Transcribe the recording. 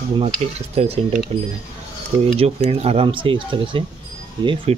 घुमा के इस तरह से एंटर कर लेना है। तो ये जो फ्रेंड आराम से इस तरह से ये फिट।